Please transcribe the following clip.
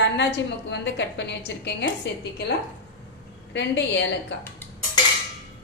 அன்னாச்சி முக்கு வந்து கட் பண்ணி வச்சுருக்கேங்க, சேர்த்திக்கலாம். 2 ஏலக்காய்.